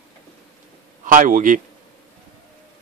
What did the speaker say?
Hi, Woogie.